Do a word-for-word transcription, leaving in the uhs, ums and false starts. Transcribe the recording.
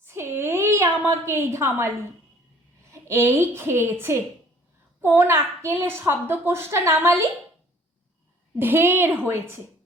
সেই আমাকেই ধামালি। এই খেয়েছে, কোন আক্কেলে শব্দকোষটা নামালি? ঢের হয়েছে।